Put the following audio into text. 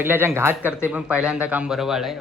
सगळ्याच्या घात करते, पण पहिल्यांदा काम बरोबर आहे.